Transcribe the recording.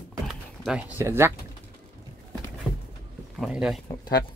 Đây, xe rắc. Máy đây, nội thất.